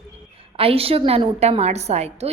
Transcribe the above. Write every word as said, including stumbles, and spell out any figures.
ಐಶುಗೆ ನಾನು ಊಟ ಮಾಡಿಸಾಯ್ತು.